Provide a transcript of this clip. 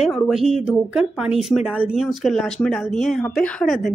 और वही धोकर पानी इसमें डाल दिए, उसके लास्ट में डाल दिए यहाँ पे हरा धनिया।